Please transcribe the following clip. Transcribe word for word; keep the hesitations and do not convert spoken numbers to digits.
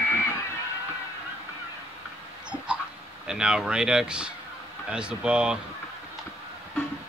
And now Radex has the ball.